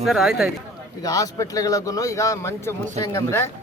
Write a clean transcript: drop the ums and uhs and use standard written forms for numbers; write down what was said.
Sir, ಆಯ್ತಾಯ್ತು. ಈಗ ಹಾಸ್ಪಿಟ್ಲ್ಗಳಿಗೂ ಈಗ ಮುಂಚೆ ಹೆಂಗಂದ್ರೆ.